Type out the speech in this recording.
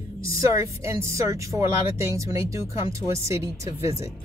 Surf and search for a lot of things when they do come to a city to visit.